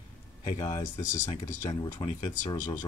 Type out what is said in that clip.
Hey guys, this is Hank. It is January 25th, 00.